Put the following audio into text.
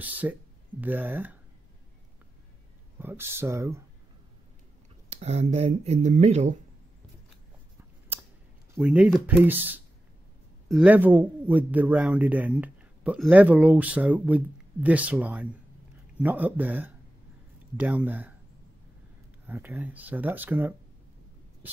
Sit there, like so. And then in the middle, we need a piece level with the rounded end, but level also with this line, not up there, down there. Okay, so that's going to